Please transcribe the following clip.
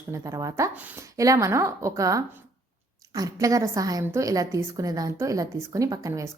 తర్వాత ఇలా మనం ఒక అట్లగర్ర సహాయంతో ఇలా తీసుకునే దాంతో ఇలా తీసుకుని పక్కన వేసుకో.